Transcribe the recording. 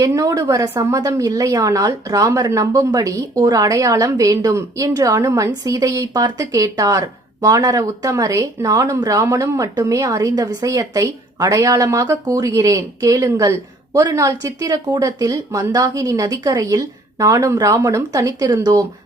என்னோடு வர சம்மதம் இல்லையானால் ராமர் நம்பும்படி ஓர் அடையாளம் வேண்டும் என்று அனுமன் சீதையை பார்த்து கேட்டார். வானர உத்தமரே, நானும் ராமனும் மட்டுமே அறிந்த விஷயத்தை அடையாளமாக கூறுகிறேன், கேளுங்கள். ஒரு நாள் சித்திரக்கூடத்தில் மந்தாகினி நதிக்கரையில் நானும் ராமனும் தனித்திருந்தோம்.